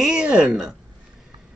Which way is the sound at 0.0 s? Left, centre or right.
Centre.